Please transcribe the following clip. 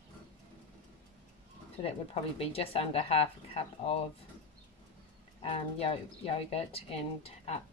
So that would probably be just under half a cup of yogurt and up